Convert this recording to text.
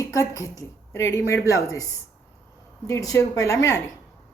विकत घेतली. Readymade blouses 150 रुपयाला मिळाली.